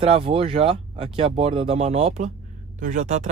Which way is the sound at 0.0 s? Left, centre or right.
Centre.